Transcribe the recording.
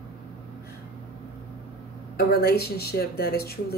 A relationship that is truly